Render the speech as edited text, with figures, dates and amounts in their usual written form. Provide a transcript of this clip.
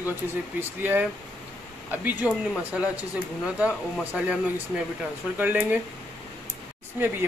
को अच्छे से पीस लिया है। अभी जो हमने मसाला अच्छे से भुना था वो मसाले हम लोग इसमें अभी ट्रांसफ़र कर लेंगे। इसमें अभी ये।